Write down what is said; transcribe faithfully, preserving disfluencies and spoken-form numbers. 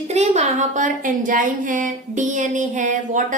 जितने वहां पर एंजाइम है, D N A है, वाटर।